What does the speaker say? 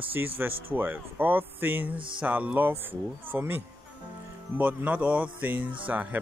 6 verse 12. All things are lawful for me, but not all things are